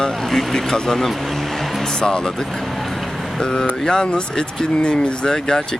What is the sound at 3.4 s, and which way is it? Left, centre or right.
Speech, centre.